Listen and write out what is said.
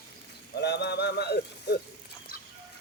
มาละ มา มา มา เออ เออ